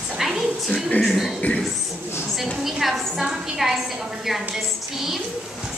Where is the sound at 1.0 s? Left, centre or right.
Centre.